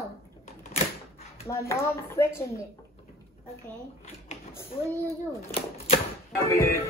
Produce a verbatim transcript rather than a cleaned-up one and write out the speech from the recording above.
My mom fixing it. Okay. What are you doing?